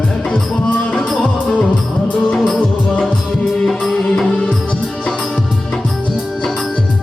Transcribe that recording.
একবার বলো ভালোবাসি।